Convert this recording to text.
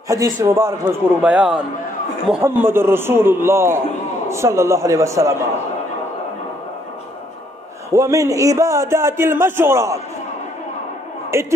حدیث مبارک منٛز کوٚرُکھ بیان محمد رسول اللہ صلی اللہ علیہ وسلم، ومن عبادات المشورات۔